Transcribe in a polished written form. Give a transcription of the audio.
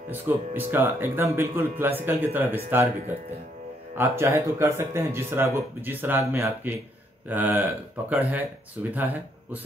इसका एकदम बिल्कुल क्लासिकल की तरह विस्तार भी करते हैं। आप चाहे तो कर सकते हैं, जिस राग में आपकी पकड़ है, सुविधा है, उस।